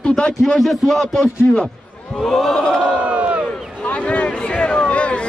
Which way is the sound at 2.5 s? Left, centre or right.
Left.